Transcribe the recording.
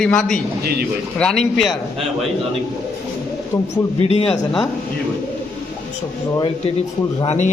মাদি? জি জি ভাই। Running pair? হ্যাঁ ভাই, রানিং। একদম ফুল ব্রিডিং আছে না? জি ভাই। সব royal teddy full running.